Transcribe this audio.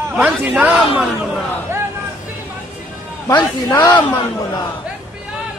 মানছি না, মানব না, মানছি না, মানব না।